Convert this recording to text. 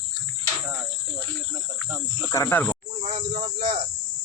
கரெக்டாக இருக்கும்.